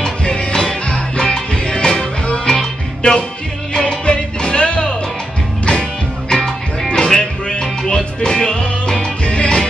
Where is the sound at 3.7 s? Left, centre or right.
Left.